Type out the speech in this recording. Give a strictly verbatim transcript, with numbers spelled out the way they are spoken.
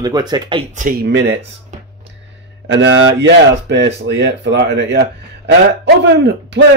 They're going to take eighteen minutes. And uh, yeah, that's basically it for that, innit? Yeah. Uh, oven plate.